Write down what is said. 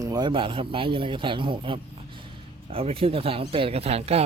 100 บาทครับไม้อยู่ในกระถาง6ครับ เอาไปขึ้นกระถาง8กระถาง9